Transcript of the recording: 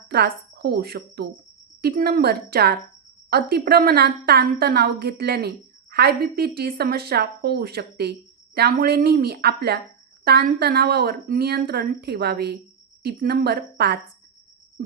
त्रास होऊ शकतो. टीप नंबर 4, अतिप्रमाणात ताणतणाव घेतल्याने हाय बीपीची समस्या होऊ शकते. त्यामुळे नेहमी आपल्या ताणतणावावर नियंत्रण ठेवावे. टीप नंबर 5.